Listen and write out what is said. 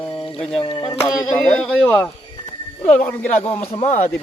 Ganyang Parang bagay-bagay. nakakahiya kayo ah. Wala ba kaming ginagawa masama, di